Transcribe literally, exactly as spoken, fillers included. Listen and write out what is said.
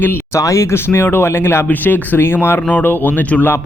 സായി കൃഷ്ണയോടോ അല്ലെങ്കിൽ അഭിഷേക് ശ്രീകുമാറിനോടോ ഒന്നിച്ചുള്ള.